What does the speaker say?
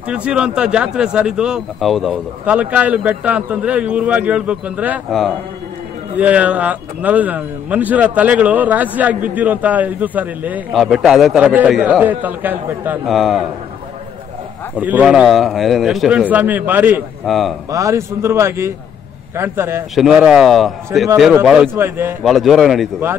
ತಿಳಿಸಿರುವಂತ ಜಾತ್ರೆ ಸರ್ ಇದು. ಹೌದೌದು. ತಲಕಾಯಲು ಬೆಟ್ಟ ಅಂತಂದ್ರೆ ಇವ್ರವಾಗಿ ಹೇಳ್ಬೇಕು ಅಂದ್ರೆ ಮನುಷ್ಯರ ತಲೆಗಳು ರಾಶಿಯಾಗಿ ಬಿದ್ದಿರುವಂತ ಇದು ಸರ್ ಇಲ್ಲಿ. ಆ ಬೆಟ್ಟ ಅದೇ ತರ ಬೆಟ್ಟ ಇದೆಯಲ್ಲ, ಅದೇ ತಲಕಾಯಲು ಬೆಟ್ಟ. ಪುರಾಣ ವೆಂಕಟರಮಣ ಸ್ವಾಮಿ ಭಾರಿ ಭಾರಿ ಸುಂದರವಾಗಿ ಕಾಣ್ತಾರೆ. ಶನಿವಾರ ತೇರು ಬಹಳ ಜೋರಾಗಿ ನಡೀತದೆ.